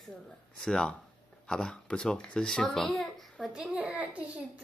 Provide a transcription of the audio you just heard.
了。是啊，好吧，不错，这是幸福。我今天再继续。